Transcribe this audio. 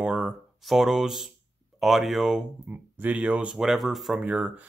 Photos, audio, videos, whatever from your